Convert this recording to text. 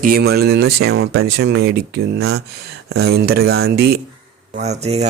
സ്കീമുകളിൽ നിന്ന് ക്ഷേമ പെൻഷൻ മേടിക്കുന്ന ഇന്ദിരാഗാന്ധി വാർദ്ധക്യ.